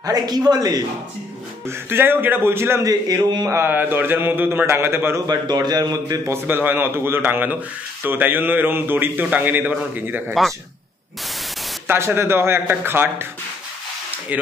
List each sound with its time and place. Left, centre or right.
0.0 s a man's voice: right
1.7 s a man's voice: right
2.8 s a man's voice: right
3.6 s a man's voice: right
5.2 s a man's voice: right
6.3 s a man's voice: right
11.9 s a man's voice: right
14.3 s a man's voice: centre